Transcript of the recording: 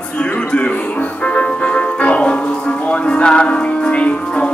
You do. All those ones that we take from.